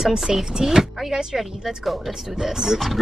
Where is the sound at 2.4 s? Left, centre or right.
Centre.